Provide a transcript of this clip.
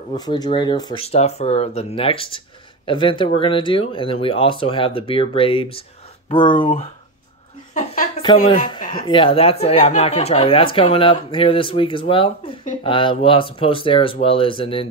refrigerator for stuff for the next event that we're going to do. And then we also have the Beer Babez Brew coming. Yeah, I'm not going to try. That's coming up here this week as well. We'll have some posts there as well as an